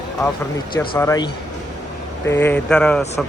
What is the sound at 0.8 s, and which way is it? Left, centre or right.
Speech, centre.